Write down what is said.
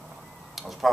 I was proud.